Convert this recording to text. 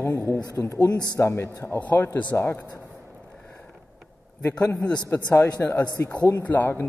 Ruft und uns damit auch heute sagt, wir könnten es bezeichnen als die Grundlagen.